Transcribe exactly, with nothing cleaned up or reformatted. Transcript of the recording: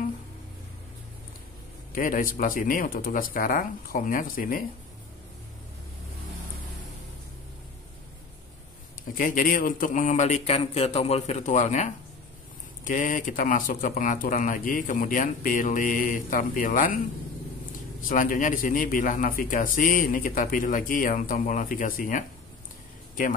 Oke, dari sebelah sini untuk tugas sekarang, home-nya ke sini. Oke, jadi untuk mengembalikan ke tombol virtualnya, oke, kita masuk ke pengaturan lagi, kemudian pilih tampilan. Selanjutnya di sini bilah navigasi, ini kita pilih lagi yang tombol navigasinya. Oke,